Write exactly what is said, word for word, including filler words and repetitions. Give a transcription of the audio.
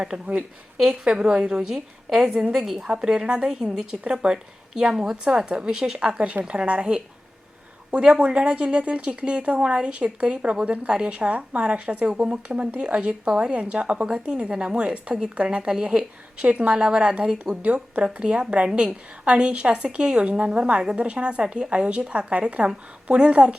उद्घाटन होईल. एक फेब्रुवारी रोजी ए जिंदगी हा प्रेरणादायी हिंदी चित्रपट या महोत्सवाचं विशेष आकर्षण ठरणार आहे. उद्या बुलढाणा जिल्ह्यातील चिखली इथं होणारी शेतकरी प्रबोधन कार्यशाळा महाराष्ट्राचे उपमुख्यमंत्री अजित पवार यांच्या अपघाती निधनामुळे स्थगित करण्यात आली आहे. शेतमालावर आधारित उद्योग, प्रक्रिया, ब्रँडिंग आणि शासकीय योजनांवर मार्गदर्शनासाठी आयोजित हा कार्यक्रम पुढील तारखे.